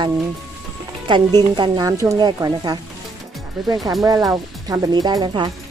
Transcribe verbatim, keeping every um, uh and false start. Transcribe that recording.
กันดินกันน้ำช่วงแรกก่อนนะคะ เพื่อนๆคะเมื่อเราทำแบบนี้ได้แล้วค่ะ